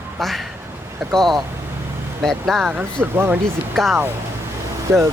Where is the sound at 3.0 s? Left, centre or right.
Right.